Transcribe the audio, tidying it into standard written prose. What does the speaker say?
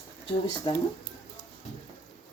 చూపిస్తాను.